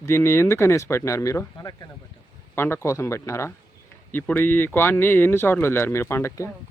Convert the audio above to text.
దీన్ని ఎందుకనేసి పట్టినారు మీరు? పండగ కోసం పట్టినారా? ఇప్పుడు ఈ కోన్ని ఎన్ని చోట్ల వదిలారు మీరు పండక్కి?